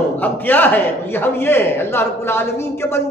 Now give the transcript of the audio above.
हम क्या हैं? तो ये हम ये हैं, अल्लाह रब्बुल आलमीन के बंदे।